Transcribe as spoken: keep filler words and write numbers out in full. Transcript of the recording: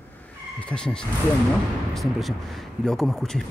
Esta sensación, ¿no? Esta impresión. Y luego, como escucháis,